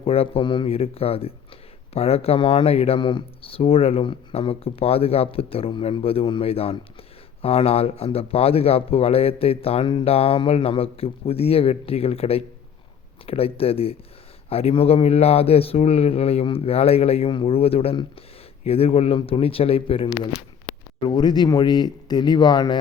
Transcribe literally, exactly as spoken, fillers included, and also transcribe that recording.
குழப்பமும் இருக்காது. பழக்கமான இடமும் சூழலும் நமக்கு பாதுகாப்பு தரும் என்பது உண்மைதான். ஆனால் அந்த பாதுகாப்பு வளையத்தை தாண்டாமல் நமக்கு புதிய வெற்றிகள் கிடை கிடைத்தது. அறிமுகம் இல்லாத சூழல்களையும் வேலைகளையும் முழுவதுடன் எதிர்கொள்ளும் துணிச்சலை பெறுங்கள். உறுதிமொழி தெளிவான.